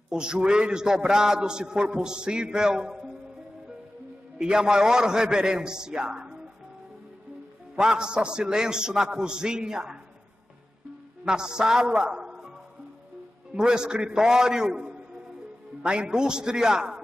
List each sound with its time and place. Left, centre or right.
0.1 s a man's voice: centre
4.4 s a man's voice: centre
7.7 s a man's voice: centre
11.2 s a man's voice: centre
13.6 s a man's voice: centre